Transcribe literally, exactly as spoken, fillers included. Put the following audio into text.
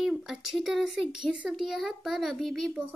अच्छी तरह से घिस दिया है, पर अभी भी बहुत।